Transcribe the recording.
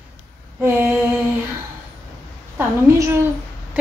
Τα νομίζω.